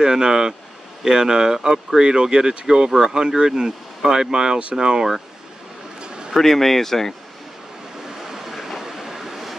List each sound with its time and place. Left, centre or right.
0.0 s speech: centre
5.9 s a sound: right
6.3 s speech: centre
8.3 s vehicle: centre